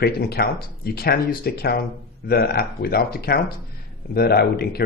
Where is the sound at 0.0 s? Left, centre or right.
Left.